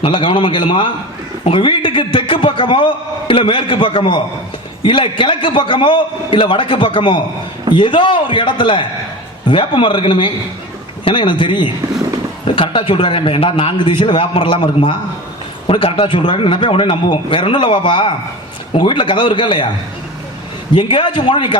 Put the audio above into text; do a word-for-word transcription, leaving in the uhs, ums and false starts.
நல்லா கவனமா கேளுமா. உங்க வீட்டுக்கு தெற்கு பக்கமோ இல்ல மேற்கு பக்கமோ இல்ல கிழக்கு பக்கமோ இல்ல வடக்கு பக்கமோ ஏதோ ஒரு இடத்துல வேப்ப மரம் இருக்கணுமே. ஏன்னா எனக்கு தெரியும், கரெக்டாக சொல்றாரு. ஏன்டா நான்கு திசையில் வேப்ப மரம் இல்லாமல் இருக்குமா? உடனே கரெக்டாக சொல்றாருன்னு நினைப்பேன், உடனே நம்புவோம். வேற ஒன்றும் இல்லை பாப்பா, உங்க வீட்டில் கதவு இருக்கா இல்லையா? எங்கேயாச்சும் போனால் நீ.